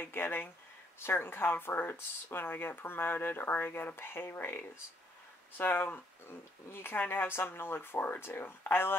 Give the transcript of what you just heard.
Getting certain comforts when I get promoted or I get a pay raise. So you kind of have something to look forward to. I